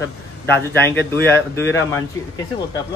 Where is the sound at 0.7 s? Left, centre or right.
Centre.